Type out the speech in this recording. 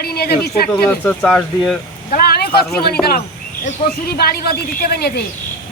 প্রথমে হচ্ছে চাষ দিয়ে আমি করছি মানে দাঁড়াও, এই কচুরি বাড়ি রদি দিতে হবে যে।